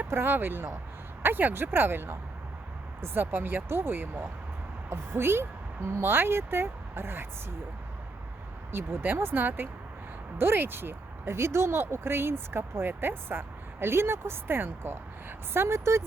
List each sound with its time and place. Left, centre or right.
0.0 s speech: right
8.7 s speech: right
15.5 s speech: right